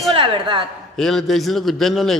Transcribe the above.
Digo la verdad. Ella le está diciendo que usted no le